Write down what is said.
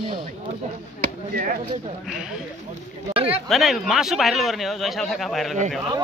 नै मासु भाइरल गर्ने हो, ज्वाइँ साहबलाई कहाँ भाइरल गर्ने हो?